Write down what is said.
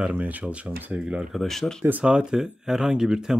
Vermeye çalışalım sevgili arkadaşlar. Saate herhangi bir temas